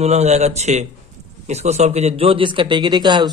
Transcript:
दूना हो जाएगा 6। इसको सॉल्व कीजिए, जो जिस कैटेगरी का है।